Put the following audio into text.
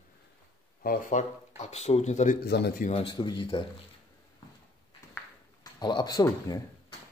Ale fakt absolutně tady zametýno, nevím, jestli to vidíte. Ale absolutně.